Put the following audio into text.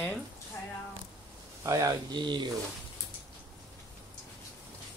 係啊。我又要。